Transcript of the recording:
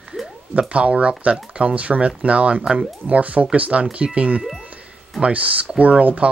the power-up that comes from it. Now I'm more focused on keeping my squirrel